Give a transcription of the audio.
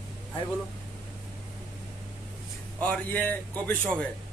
हाय बोलो। और ये कॉफी शॉप है।